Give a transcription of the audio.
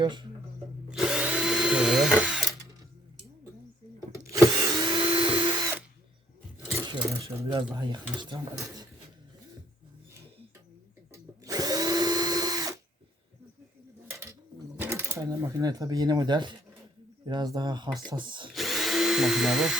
Şöyle. Şöyle biraz daha yakınlaştıralım. Evet. Kaynak makine tabii yeni model. Biraz daha hassas makine bu.